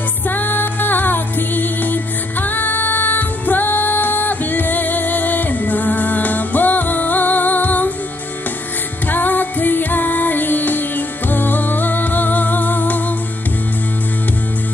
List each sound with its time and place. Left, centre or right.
0.3 s music: left
9.0 s music: left